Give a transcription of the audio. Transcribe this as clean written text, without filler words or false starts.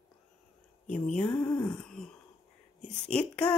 Yum yum. Let's eat, guys.